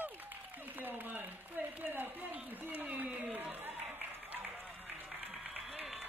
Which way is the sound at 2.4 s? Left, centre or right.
Right.